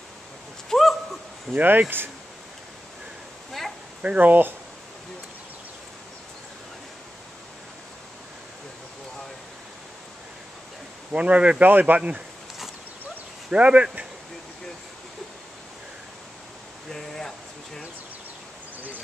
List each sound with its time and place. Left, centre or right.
0.7 s a sound: centre
1.5 s speech: right
4.0 s speech: right
11.1 s speech: right
13.5 s speech: right
16.9 s a sound: centre